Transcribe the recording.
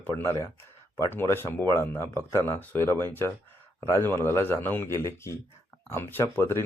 पडणाऱ्या पाठमोऱ्या शंभूबाळांना बघताना सोयराबाईंच्या राजमनाला जाणवून गेले की आमच्या पदरी.